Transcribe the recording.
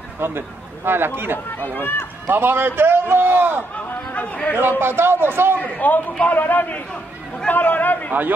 ¿Dónde? Ah, en la esquina. Vale, vale. ¡Vamos a meterla! ¡Que la empatamos, hombre! ¡Oh, tu palo, Arami! ¡Tu palo, Arami!